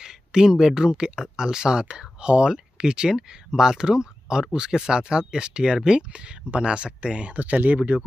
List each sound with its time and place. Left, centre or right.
0.0 s speech: centre; by 8.0 s right